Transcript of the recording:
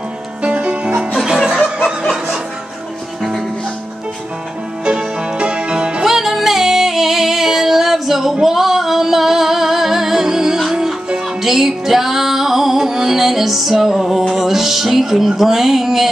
When a man loves a woman, deep down in his soul, she can bring